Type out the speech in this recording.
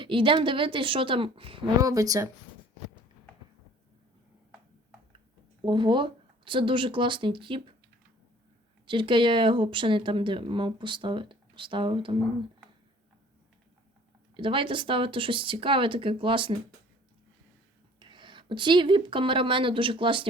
І йдемо дивитись, що там робиться. Ого, це дуже класний тип. Тільки я його взагалі не там, де мав поставити. Поставив там. І давайте ставити щось цікаве, таке класне. Оці віп-камерамени дуже класні.